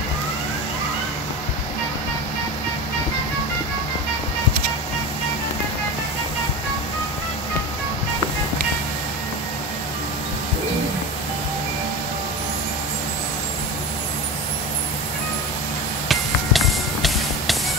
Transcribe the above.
(no speech)